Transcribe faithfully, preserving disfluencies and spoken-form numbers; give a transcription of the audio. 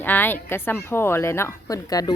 อ้ายก็ซ้ำพ่อเลยเนาะเพิ่นก็ดู